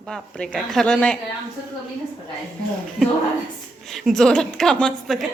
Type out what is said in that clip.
बापरे, काय खरं नाही. आमचं कमी नसतं काय, जोरात. जोरात काम असतं का?